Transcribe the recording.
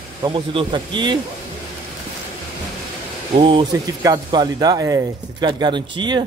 O amortecedor tá aqui. O certificado de qualidade, certificado de garantia.